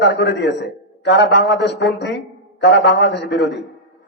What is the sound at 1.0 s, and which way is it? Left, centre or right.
A man's voice, left.